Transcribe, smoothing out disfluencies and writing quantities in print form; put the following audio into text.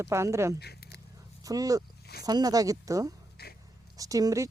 ಅಂದ್ರೆ ಫುಲ್ಲು ಸಣ್ಣದಾಗಿತ್ತು. ಸ್ಟಿಮ್ರಿಚ್.